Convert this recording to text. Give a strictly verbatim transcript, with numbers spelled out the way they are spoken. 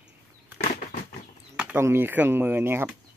ต้องมีเครื่องมือนี้ครับ